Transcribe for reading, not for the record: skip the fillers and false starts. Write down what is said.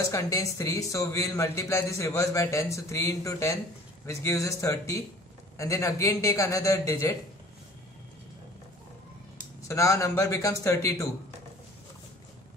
Contains 3, so we will multiply this reverse by 10. So 3 into 10, which gives us 30, and then again take another digit. So now number becomes 32.